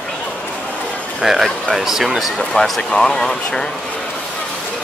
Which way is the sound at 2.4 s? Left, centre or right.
Centre.